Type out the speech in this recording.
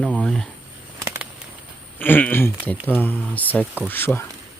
Noj ces tuaj xawb kaus suab.